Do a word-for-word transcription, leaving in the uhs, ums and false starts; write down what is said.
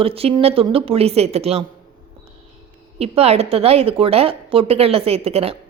ஒரு சின்ன துண்டு புளி சேர்த்துக்கலாம். இப்போ அடுத்ததாக இது கூட பொட்டுக்கடலை சேர்த்துக்கிறேன்.